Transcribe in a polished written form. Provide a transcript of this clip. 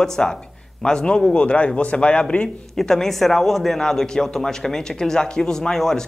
WhatsApp. Mas no Google Drive você vai abrir e também será ordenado aqui automaticamente aqueles arquivos maiores.